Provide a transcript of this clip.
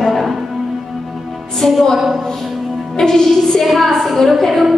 Orar. Senhor, antes de encerrar, Senhor, eu quero